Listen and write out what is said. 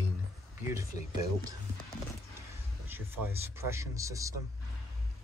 Beautifully built. That's your fire suppression system.